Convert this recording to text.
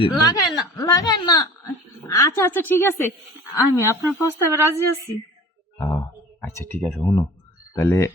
লাগায় না, লাগায় না। আচ্ছা আচ্ছা ঠিক আছে, আমি আপনার প্রস্তাবে রাজি আছি। আচ্ছা ঠিক আছে, শুনো তাহলে।